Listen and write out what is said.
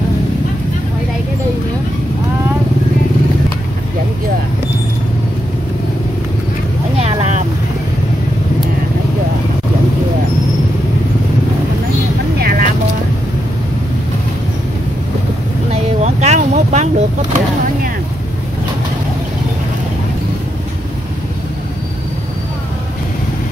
Quay đây cái đi nữa. Hấp dẫn chưa? Ở nhà làm. Thấy chưa? Hấp dẫn chưa? Mình nói bánh nhà làm mà. Này quảng cáo mốt bán được có thưởng nữa nha.